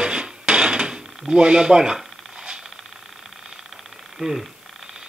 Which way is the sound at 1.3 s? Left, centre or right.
Centre.